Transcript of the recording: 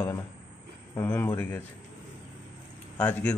হবে না, মন ভরে গেছে আজকে।